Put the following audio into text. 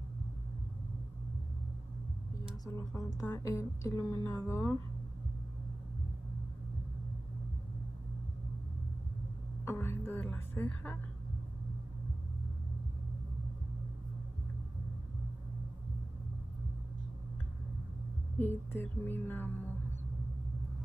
Y ya solo falta el iluminador abajito de la ceja. Y terminamos.